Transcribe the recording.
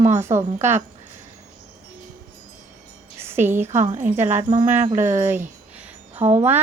เหมาะสมกับ สีของแองเจลัสมากๆเลย เพราะว่า